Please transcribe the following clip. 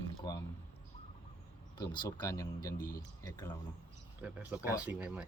ความ เพิ่มประสบการณ์อย่างดีให้กับเราเนาะ เปิดประสบการณ์สิ่งใหม่